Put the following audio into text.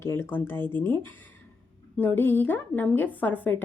ಕೇಳ್ಕೊತಾ ಇದ್ದೀನಿ. ನೋಡಿ, ಈಗ ನಮಗೆ ಪರ್ಫೆಕ್ಟ್.